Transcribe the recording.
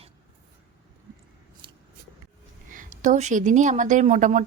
তো সেদিনই আমাদের মোটামুটি।